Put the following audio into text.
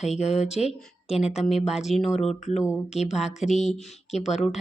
થઈ ગયો છે. તેને તમે બાજરીનો રોટલો કે ભાખરી કે પરોઠા.